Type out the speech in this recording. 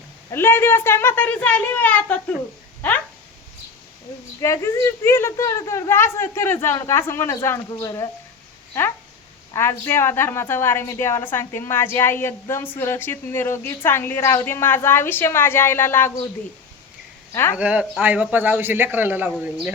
लय दिवस काय म्हातारी झाली वय आता तू? हा, गेलं थोडं थोडं असं करत जाऊ नका, असं म्हणत जाऊ नको बरं. हा, आज देवा धर्माचा वार आहे, मी देवाला सांगते माझी आई एकदम सुरक्षित, निरोगी, चांगली राहू दे, माझं आयुष्य माझ्या आईला लागू दे. हा. अगं, आई बापाचं आयुष्य लेकराला लागू दे.